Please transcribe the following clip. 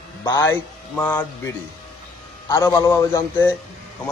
Bike mart BD. আরও ভালোভাবে জানতে।